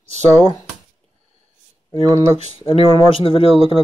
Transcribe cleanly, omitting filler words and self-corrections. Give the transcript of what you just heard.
So, anyone watching the video looking at